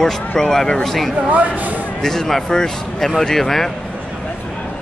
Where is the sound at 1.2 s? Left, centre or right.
Right.